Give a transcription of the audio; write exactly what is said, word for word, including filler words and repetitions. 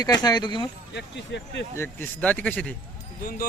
काय सांगितलं किंमत? एकतीस एकतीस. एकतीस. दाती कशी ती? दोन दोन.